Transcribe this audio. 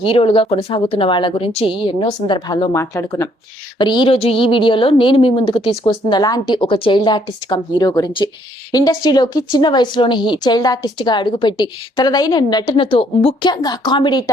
హీరోలుగా కొనసాగుతున్న వాళ్ళ గురించి ఎన్నో సందర్భాల్లో మాట్లాడుకున్నాం. మరి ఈ రోజు ఈ వీడియోలో నేను మీ ముందుకు తీసుకొస్తుంది అలాంటి ఒక child artist come hero గురించి. ఇండస్ట్రీలోకి చిన్న వయసులోనే చైల్డ్ ఆర్టిస్ట్ గా అడుగుపెట్టి తనదైన నటనతో, ముఖ్యంగా కామెడీ.